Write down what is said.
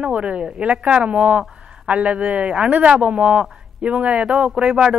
ஒரு இலக்காரமோ அல்லது அனுதாபமோ இவங்க ஏதோ குறைபாடு.